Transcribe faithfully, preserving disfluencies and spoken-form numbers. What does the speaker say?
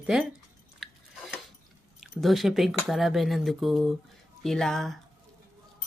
అయితే దోశ పెంకు ఖరాబ్ అయినందుకు ఇలా.